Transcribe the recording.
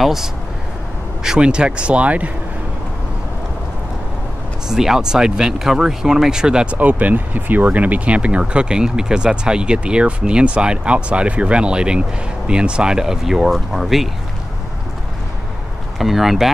Else, Schwintek slide. This is the outside vent cover. You want to make sure that's open if you are going to be camping or cooking, because that's how you get the air from the inside outside if you're ventilating the inside of your RV. Coming around back,